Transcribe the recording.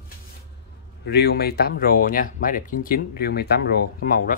Realme 8 Pro nha, máy đẹp 99, Realme 8 Pro, cái màu rất.